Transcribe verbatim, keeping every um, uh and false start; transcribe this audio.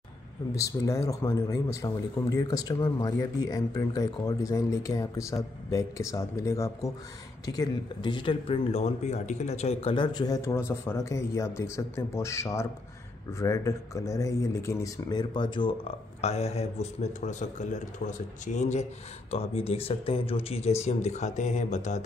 बिस्मिल्लाहिर्रहमानिर्रहीम, अस्सलाम वालेकुम। Dear customer, Maria B M print का एक और डिज़ाइन लेके आए आपके साथ, बैग के साथ मिलेगा आपको, ठीक है। Digital print lawn पे आर्टिकल। अच्छा, ये कलर जो है थोड़ा सा फ़र्क है, ये आप देख सकते हैं, बहुत sharp red colour है ये, लेकिन इस मेरे पास जो आया है उसमें थोड़ा सा कलर थोड़ा सा चेंज है। तो आप ये देख सकते हैं, जो चीज़ जैसी हम दिखाते हैं बताते।